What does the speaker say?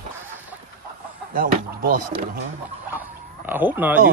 That one's busted, huh? I hope not. Oh.